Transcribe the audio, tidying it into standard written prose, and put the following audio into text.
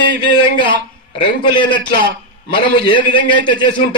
విధంగా రంకు లేనట్ల మనము ఏ విధంగా అయితే చేసి.